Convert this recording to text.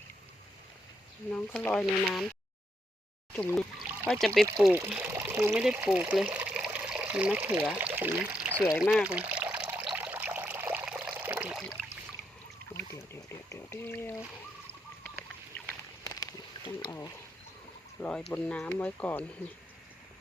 น้องก็ลอยในน้ำ จุ่มว่าจะไปปลูก ยังไม่ได้ปลูกเลย มีมะเขือเห็นไหมสวยมากเลย โอ้เดี๋ยวเดี๋ยวเดี๋ยวเดี๋ยวเดี๋ยว ต้องเอา ลอยบนน้ำไว้ก่อน